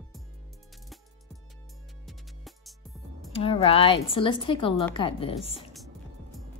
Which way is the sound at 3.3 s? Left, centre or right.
Centre.